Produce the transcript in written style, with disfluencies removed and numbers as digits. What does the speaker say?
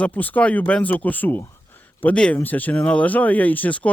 Запускаю бензокосу. Подивимося, чи не налажаю я і чи скоро.